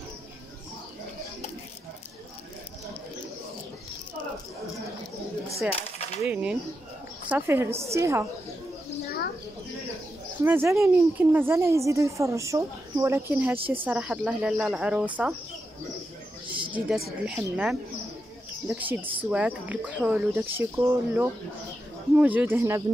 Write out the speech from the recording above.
قصيعات زوينين. صافي هرستيها؟ لا. مازال يعني يمكن مازال يزيدوا يفرشوا، ولكن هادشي صراحة الله لاله العروسة شديدات د الحمام، داكشي د السواك د الكحول وداكشي كله موجود هنا.